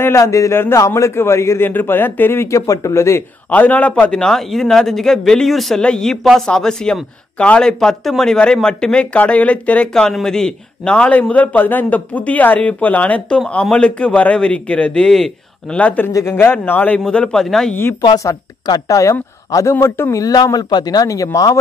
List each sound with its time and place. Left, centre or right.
0.2 s speech: left
1.7 s speech: left
3.4 s speech: centre
16.1 s speech: left
16.3 s a man's voice: left
17.0 s speech: centre
18.7 s speech: left